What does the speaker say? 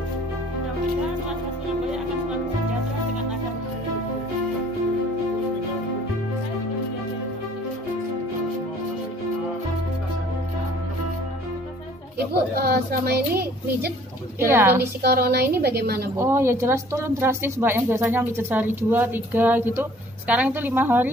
Mudah-mudahan warga Surabaya akan selalu sejahtera dengan ada. Ibu, selama ini mijet dalam kondisi corona ini bagaimana, Bu? Oh ya jelas turun drastis, Mbak. Yang biasanya mijet sehari 2, 3 gitu, sekarang itu 5 hari.